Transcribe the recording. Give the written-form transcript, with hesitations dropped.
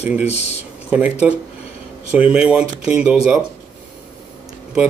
In this connector, so you may want to clean those up. But